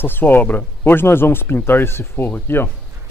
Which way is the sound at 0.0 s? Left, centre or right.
Left.